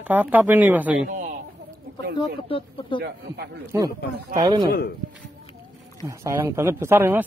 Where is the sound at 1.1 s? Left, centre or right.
Right.